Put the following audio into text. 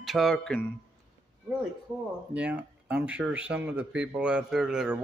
Tuck and really cool. Yeah, I'm sure some of the people out there that are